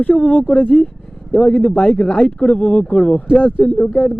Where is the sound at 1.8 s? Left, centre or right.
Left.